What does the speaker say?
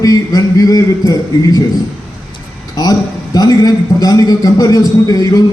When we were with Englishers, దానికి ఇప్పుడు దాన్ని కంపేర్ చేసుకుంటే ఈరోజు.